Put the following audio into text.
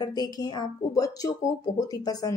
देखें, आपको बच्चों को बहुत ही पसंद।